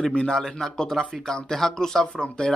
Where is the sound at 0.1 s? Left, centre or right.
Left.